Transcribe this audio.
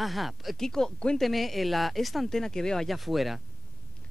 Ajá, Kiko, cuénteme, esta antena que veo allá afuera.